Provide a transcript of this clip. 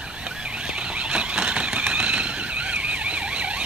(no speech)